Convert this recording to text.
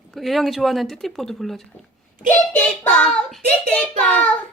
그 예영이 좋아하는 띠띠뽀도 불러줘. 띠띠뽀 띠띠뽀.